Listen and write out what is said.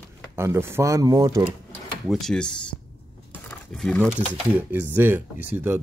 And the fan motor, which is, if you notice it here, is there. You see that?